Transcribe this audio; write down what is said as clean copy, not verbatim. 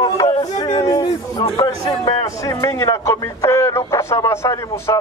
Topesi merci mingi na komite Lukusa, basali mosala.